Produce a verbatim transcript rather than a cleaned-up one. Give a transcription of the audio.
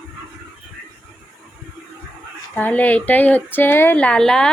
তাহলে এটাই হচ্ছে লালা।